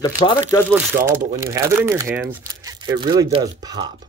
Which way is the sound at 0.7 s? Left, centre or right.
Centre.